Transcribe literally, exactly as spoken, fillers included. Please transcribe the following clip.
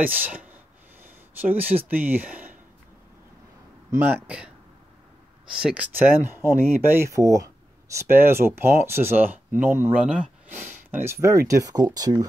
So this is the Mack six ten on eBay for spares or parts as a non-runner, and it's very difficult to